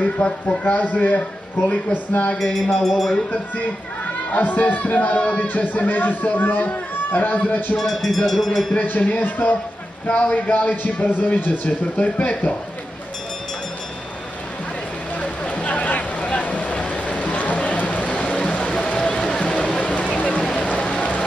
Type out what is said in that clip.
Ipak pokazuje koliko snage ima u ovoj utrci, a sestre Marodi će se međusobno razračunati za drugo i treće mjesto, kao i Galić i Brzović za četvrto i peto.